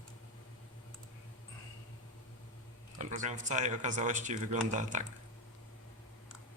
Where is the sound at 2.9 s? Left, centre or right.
Right.